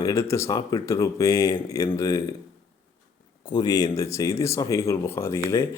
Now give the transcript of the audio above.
எடுத்து சாப்பிட்டிருப்பேன் என்று கூறிய இந்த செய்தி ஸஹீஹுல் புகாரியிலே.